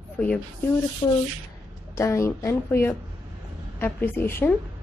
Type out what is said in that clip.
For your beautiful time and for your appreciation.